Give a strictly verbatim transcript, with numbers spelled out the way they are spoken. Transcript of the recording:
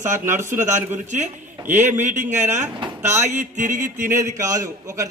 Sir నడుస్తున్న దాని గురించి ఏ మీటింగ్ అయినా తాగి తిరిగి తినేది కాదు. ఒక.